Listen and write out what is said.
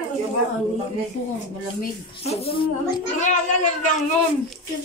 Malamig. Wala na lang nun.